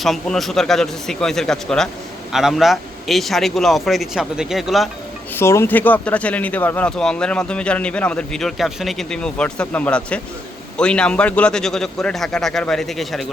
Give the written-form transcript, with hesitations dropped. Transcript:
সম্পূর্ণ সুতার কাজ হচ্ছে, সিকোয়েন্সের কাজ করা। আর আমরা এই শাড়িগুলো অফারে দিচ্ছি আপনাদেরকে। এগুলো শোরুম থেকেও আপনারা চাইলে নিতে পারবেন, অথবা অনলাইনের মাধ্যমে যারা নেবেন আমাদের ভিডিওর ক্যাপশনে কিন্তু imo WhatsApp number আছে, ওই নাম্বারগুলোতে যোগাযোগ করে ঢাকার বাইরে থেকে এই শাড়িগুলো।